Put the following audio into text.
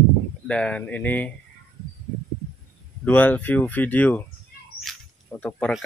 Dan ini dual view video untuk perekam.